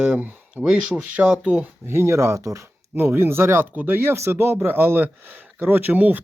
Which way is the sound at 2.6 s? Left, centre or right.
Right.